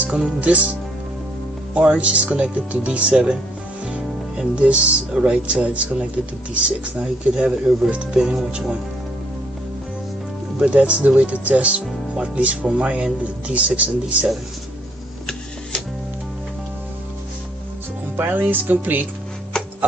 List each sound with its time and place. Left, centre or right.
0.0 s speech: right
1.7 s speech: right
10.6 s speech: right
18.1 s speech: right